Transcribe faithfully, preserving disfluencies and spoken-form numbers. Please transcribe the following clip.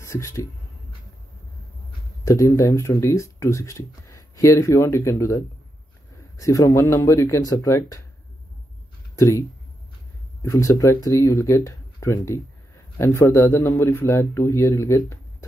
sixty. thirteen times twenty is two sixty. Here if you want, you can do that. See, from one number you can subtract three. If you subtract three, you will get twenty. And for the other number, if you add two here, you will get